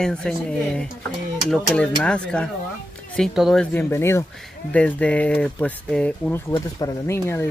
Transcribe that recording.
Lo que les nazca. Sí, todo es bienvenido. Desde pues unos juguetes para la niña.